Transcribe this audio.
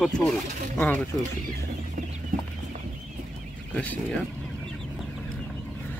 Кочури. Ага, Кочури ще десь. Така сім'я.